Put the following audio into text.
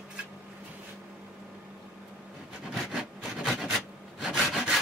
(no speech)